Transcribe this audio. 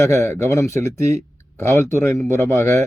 கவனம் செலுத்தி காவல்துறையின் மூலமாக.